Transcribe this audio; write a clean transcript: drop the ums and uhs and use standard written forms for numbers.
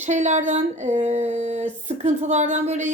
Şeylerden, sıkıntılardan böyle.